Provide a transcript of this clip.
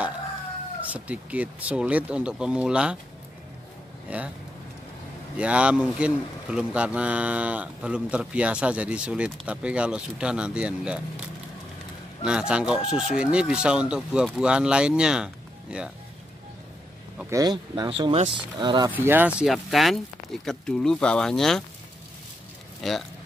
Sedikit sulit untuk pemula ya. Ya mungkin belum, karena belum terbiasa jadi sulit, tapi kalau sudah nanti ya enggak. Nah, cangkok susu ini bisa untuk buah-buahan lainnya ya. Oke, langsung Mas Rafia siapkan, ikat dulu bawahnya ya.